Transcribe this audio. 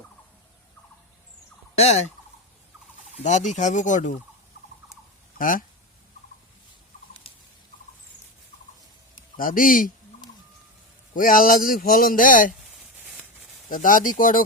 হ্যাঁ, দাদি খাবো কডু? হ্যাঁ দাদি, ওই আল্লাহ যদি ফলন দেয় তা দাদি কডো।